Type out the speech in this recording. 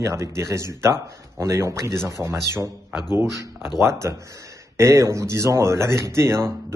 Avec des résultats, en ayant pris des informations à gauche, à droite, et en vous disant la vérité, hein,